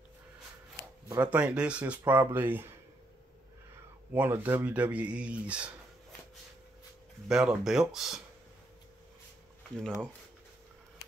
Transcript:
But I think this is probably one of WWE's better belts. You know.